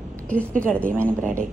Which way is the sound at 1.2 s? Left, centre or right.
Right.